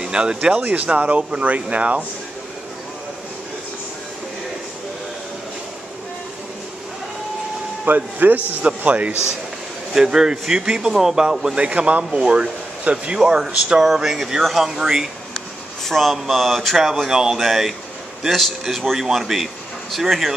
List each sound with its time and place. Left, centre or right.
0.0 s speech: centre
7.8 s speech: right
8.6 s speech: right
9.9 s speech: centre
15.8 s speech: centre